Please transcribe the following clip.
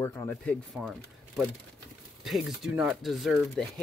Work on a pig farm, but pigs do not deserve the